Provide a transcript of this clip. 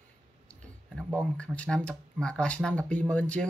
អាហ្នឹងបងក្នុងឆ្នាំមួយកន្លះឆ្នាំតែ20000ជាង។